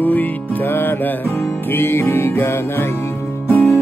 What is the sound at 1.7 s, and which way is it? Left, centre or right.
Music, left.